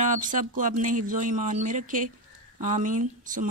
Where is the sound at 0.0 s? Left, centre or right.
Right.